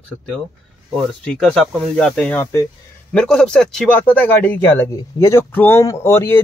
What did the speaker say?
सकते हो। और स्पीकर्स आपको मिल जाते हैं यहाँ पे। मेरे को सबसे अच्छी बात पता है गाड़ी की क्या लगी, ये जो क्रोम और ये।